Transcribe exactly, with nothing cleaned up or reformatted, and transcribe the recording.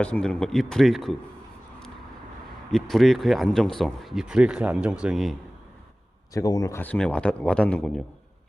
말씀드린 거, 이 브레이크, 이 브레이크의 안정성, 이 브레이크의 안정성이 제가 오늘 가슴에 와닿, 와닿는군요.